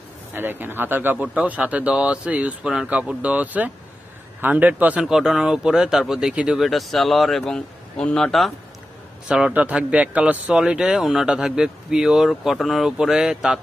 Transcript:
দেখেন হাতার কাপড়টাও সাথে দেওয়া আছে, ইউজ পরিমাণ কাপড় দেওয়া আছে, 100% কটনের উপরে। তারপর দেখিয়ে দেবো এটা সালোয়ার এবং ওড়নাটা। সালোয়ারটা থাকবে এক কালার সলিডে, ওড়নাটা থাকবে পিওর কটনের উপরে। তাঁত।